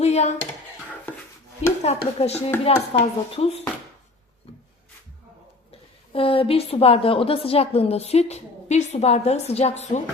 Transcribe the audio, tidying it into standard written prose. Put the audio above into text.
Yağ, 1 tatlı kaşığı biraz fazla tuz, 1 su bardağı oda sıcaklığında süt, 1 su bardağı sıcak su.